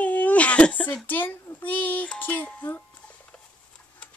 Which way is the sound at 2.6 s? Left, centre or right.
Left.